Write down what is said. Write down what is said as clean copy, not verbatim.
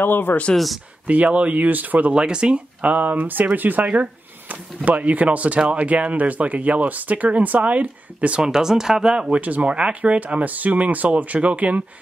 Yellow versus the yellow used for the Legacy Saber-Tooth Tiger. But you can also tell, again, there's like a yellow sticker inside. This one doesn't have that, which is more accurate. I'm assuming Soul of Chogokin.